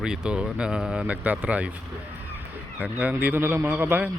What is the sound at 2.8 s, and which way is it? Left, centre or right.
Speech, right.